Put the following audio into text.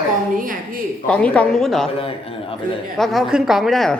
กองนี้ไงพี่ กองนี้กองนู้นเหรอ เอาไปเลยเออเอาไปเลย แล้วเขาครึ่งกองไม่ได้เหรอ?